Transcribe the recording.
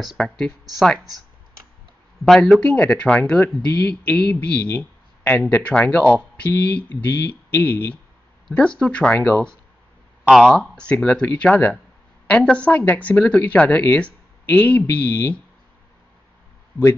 Respective sides. By looking at the triangle DAB and the triangle of PDA, those two triangles are similar to each other. And the side that's similar to each other is AB with